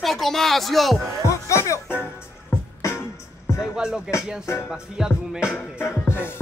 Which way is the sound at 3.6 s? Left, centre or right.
Centre.